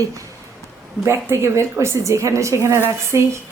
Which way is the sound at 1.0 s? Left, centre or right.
Right.